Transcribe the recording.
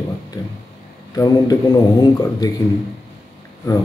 পারতেন। তার মধ্যে কোনো অহংকার দেখিনি। হ্যাঁ।